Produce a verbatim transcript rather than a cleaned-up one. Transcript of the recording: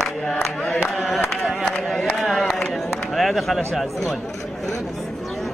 על היד החלשה, על שמאל.